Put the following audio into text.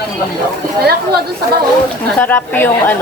Kaya kuha dun sa bawo. Masarap yung ano.